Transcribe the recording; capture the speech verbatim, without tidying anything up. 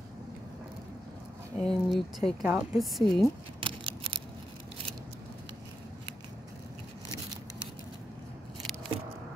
And you take out the seed.